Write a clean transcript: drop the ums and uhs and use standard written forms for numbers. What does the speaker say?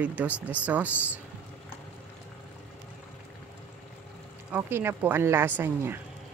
Reduce the sauce. Okay na po ang lasa niya.